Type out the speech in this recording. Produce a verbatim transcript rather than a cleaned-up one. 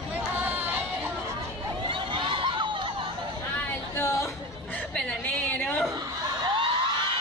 Alto, pelo negro.